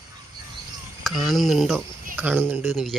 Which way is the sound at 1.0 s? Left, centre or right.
Centre.